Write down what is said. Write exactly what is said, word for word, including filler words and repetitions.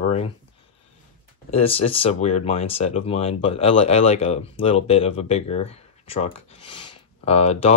It's it's a weird mindset of mine, but I like I like a little bit of a bigger truck. Uh, dog.